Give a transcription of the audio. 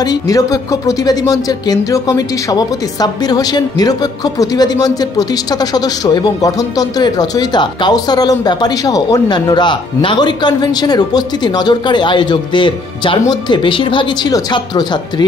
নিরপেক্ষ প্রতিবাদী মঞ্চের কেন্দ্রীয় কমিটির সভাপতি সাব্বির হোসেন, নিরপেক্ষ প্রতিবাদী মঞ্চের প্রতিষ্ঠাতা সদস্য এবং গঠনতন্ত্রের রচয়িতা কাউসার আলম ব্যাপারী সহ অন্যান্যরা। নাগরিক কনভেনশনের উপস্থিতি নজর কাড়ে আয়োজকদের, যার মধ্যে বেশিরভাগই ছিল ছাত্রছাত্রী।